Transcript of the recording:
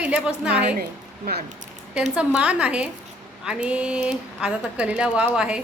पहिल्यापासून आहे. मान. त्यांचा मान आहे. आणि आज आता कलेला वाव आहे.